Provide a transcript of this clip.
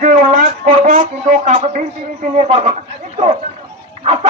উল্লাস করবো, কিন্তু কাউকে বিনতি বিনতি নিয়ে করবো না। একটু আস্তে।